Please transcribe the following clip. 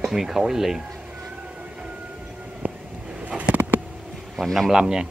Nguyên khối liền. Hoành 55 nha.